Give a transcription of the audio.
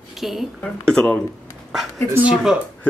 Okay. It's wrong. It's cheaper.